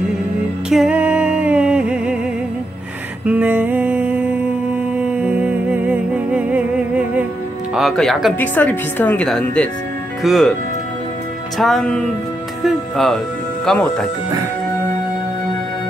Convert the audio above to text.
아, 아까 약간 삑사리 비슷한 게 나는데 그 참, 아, 까먹었다 하여튼.